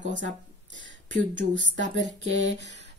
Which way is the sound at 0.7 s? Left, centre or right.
Right.